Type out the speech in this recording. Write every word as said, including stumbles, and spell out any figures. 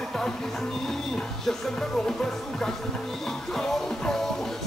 Taky zní, že jsem vedlou v lesu každý chloupou.